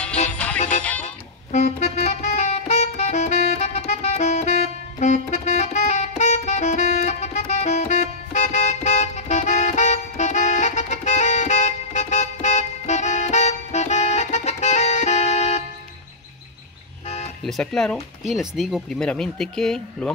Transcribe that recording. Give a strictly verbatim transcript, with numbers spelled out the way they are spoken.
Les aclaro y les digo primeramente que lo vamos